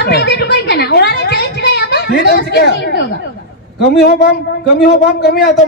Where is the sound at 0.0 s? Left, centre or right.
Left.